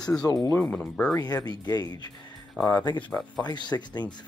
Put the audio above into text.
This is aluminum, very heavy gauge. I think it's about 5/16